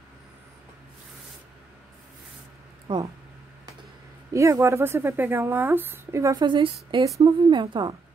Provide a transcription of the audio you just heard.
Ó. E agora, você vai pegar o laço e vai fazer esse movimento, ó.